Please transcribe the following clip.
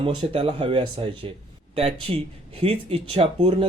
समोसे त्याला हवे असायचे. त्याची हीच इच्छा पूर्ण.